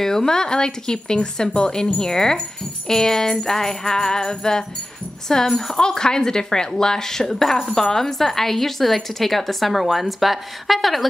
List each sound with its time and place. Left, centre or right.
0.0 s speech: centre
5.8 s speech: left; by 11.1 s centre